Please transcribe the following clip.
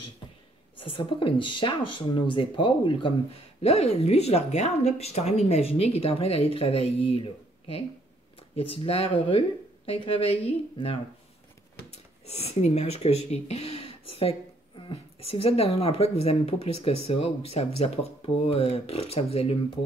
Ça serait pas comme une charge sur nos épaules. Comme là, lui, je le regarde, là, puis je suis en train de m'imaginer qu'il est en train d'aller travailler, là. OK? Y a-tu de l'air heureux d'aller travailler? Non. C'est l'image que j'ai. Ça fait que si vous êtes dans un emploi que vous n'aimez pas plus que ça, ou que ça vous apporte pas, ça vous allume pas,